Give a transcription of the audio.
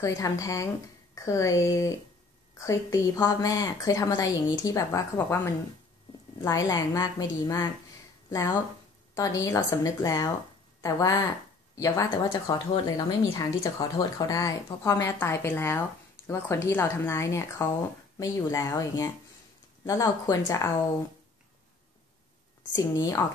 เคยทำแท้ง เคยตีพ่อแม่ เคยทำอะไรอย่างนี้ที่แบบว่าเขาบอกว่ามัน ร้ายแรงมากไม่ดีมาก แล้วตอนนี้เราสำนึกแล้ว แต่ว่าอย่าว่าแต่ว่าจะขอโทษเลย เราไม่มีทางที่จะขอโทษเขาได้ เพราะพ่อแม่ตายไปแล้ว หรือว่าคนที่เราทำร้ายเนี่ยเขาไม่อยู่แล้วอย่างเงี้ย แล้วเราควรจะเอา สิ่งนี้ออก